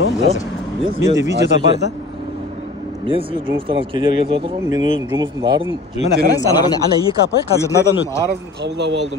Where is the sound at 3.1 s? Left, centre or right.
Right.